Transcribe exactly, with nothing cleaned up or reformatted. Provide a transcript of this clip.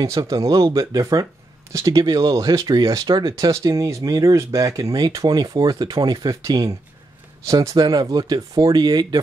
Something a little bit different. Just to give you a little history, I started testing these meters back in May twenty-fourth of twenty fifteen. Since then, I've looked at forty-eight different